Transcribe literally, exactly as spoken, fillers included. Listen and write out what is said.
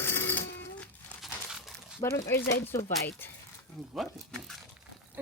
Warum ihr seid so weit? Das weiß ich nicht.